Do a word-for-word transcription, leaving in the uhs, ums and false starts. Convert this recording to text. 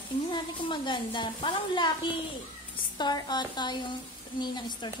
Tingnan natin kung maganda. Parang Lucky Star ata yung Ninang Star.